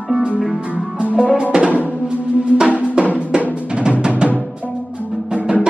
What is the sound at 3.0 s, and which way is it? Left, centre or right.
Drum, right.